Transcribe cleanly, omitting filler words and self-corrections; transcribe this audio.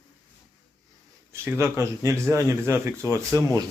Всегда кажуть, нельзя, нельзя фіксувати, все можна.